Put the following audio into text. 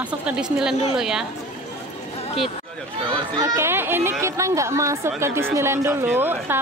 Masuk ke Disneyland dulu ya. Oke, ini kita nggak masuk ke Disneyland dulu.